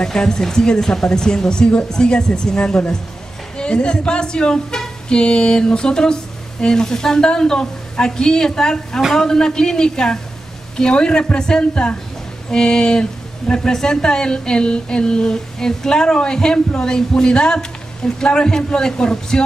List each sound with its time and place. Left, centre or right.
0.0 s a woman's voice: centre